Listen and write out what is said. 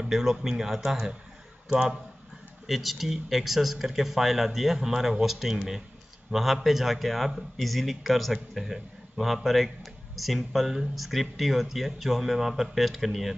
Developing आता है तो आप htaccess करके फाइल आती है हमारे होस्टिंग में, वहाँ पे जाके आप इजीली कर सकते हैं। वहाँ पर एक सिंपल स्क्रिप्ट ही होती है जो हमें वहाँ पर पेस्ट करनी है।